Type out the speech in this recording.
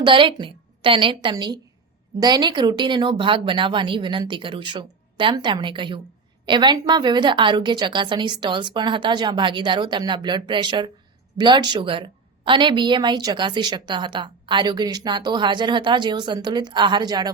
દરેકને તેને તેમની દૈનિક રૂટીનનો ભાગ બનાવવાની વિનંતી કરું છું, તેમ તેમણે કહ્યું. ઇવેન્ટમાં વિવિધ આરોગ્ય ચકાસણી સ્ટોલ્સ પણ હતા, જ્યાં ભાગીદારો તેમના blood pressure, blood sugar અને બીએમઆઈ ચકાસી શકતા હતા. આરોગ્ય નિષ્ણાતો હાજર હતા, જેઓ સંતુલિત આહાર જાળવવા.